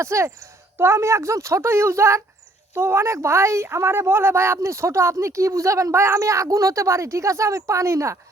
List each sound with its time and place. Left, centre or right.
0.0 s a woman's voice: right